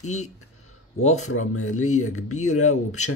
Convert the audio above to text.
وفرة مالية كبيرة وبشكل.